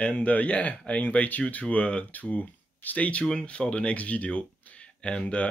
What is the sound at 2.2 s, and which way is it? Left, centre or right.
Speech, left.